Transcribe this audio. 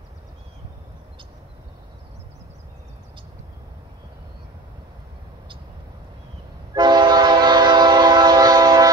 (no speech)